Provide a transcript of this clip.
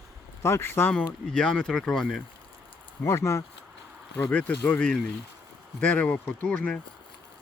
Так само і діаметр крони можна робити довільний. Дерево потужне.